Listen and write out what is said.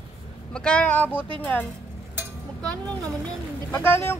Magkano aabutin yan? Magkano lang naman yan? Magkano yung